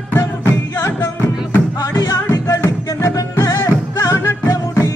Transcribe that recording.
മുടിയാട്ടം ആടി ആടി കളിക്കണ്ട പെണ്ണ് കാണട്ടെ മുടി.